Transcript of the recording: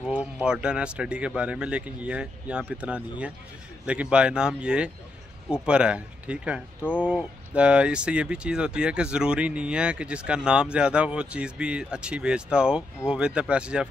वो मॉडर्न है स्टडी के बारे में, लेकिन ये यहाँ पे इतना नहीं है, लेकिन बाय नाम ये ऊपर है, ठीक है। तो इससे ये भी चीज़ होती है कि ज़रूरी नहीं है कि जिसका नाम ज़्यादा वो चीज़ भी अच्छी बेचता हो, वो with the passage of.